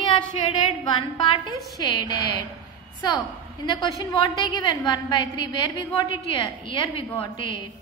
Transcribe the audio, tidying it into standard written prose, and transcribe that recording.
Are shaded, one part is shaded. So in the question what they given? 1 by 3. Where we got it here? Here we got it.